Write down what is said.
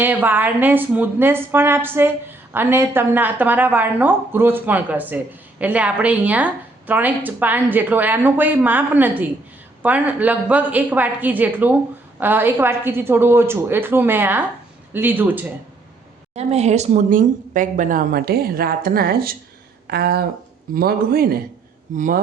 એ વાળને સ્મૂથનેસ પણ આપશે અને તમારા વાળનો ગ્રોથ પણ કરશે. એટલે આપણે અહીંયા ત્રણેક પાન જેટલો, આનું કોઈ માપ નથી, પણ લગભગ એક વાટકી જેટલું, એક વાટકીથી થોડું ઓછું એટલું મેં આ લીધું છે. અહીંયા મેં hair smoothing pack બનાવવા માટે રાતના જ આ મગ હોય ને, મગ.